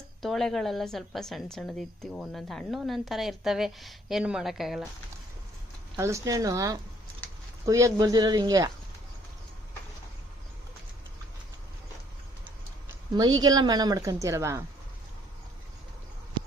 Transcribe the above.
ತೋಳೆಗಳೆಲ್ಲ ಸ್ವಲ್ಪ ಸಣ್ಣ ಸಣ್ಣದಿತ್ತು. ಒಂದೊಂದು ಹಣ್ಣು ಒಂದೊಂದು ಥರ ಇರ್ತವೆ, ಏನು ಮಾಡೋಕ್ಕಾಗಲ್ಲ. ಹಲಸಿನ ಹಣ್ಣು ಕುಯ್ಯಕ್ಕೆ ಬರ್ದಿರೋರು ಹಿಂಗೆ ಮೈಗೆಲ್ಲ ಮೇಣ ಮಾಡ್ಕೊಂತೀಯಲ್ವಾ.